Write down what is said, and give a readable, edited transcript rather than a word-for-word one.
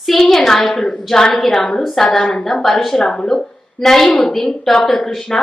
senior నాయకులు Janakiramulu, Sadanandam, Parasuramulu, Nayeemuddin, doctor Krishna,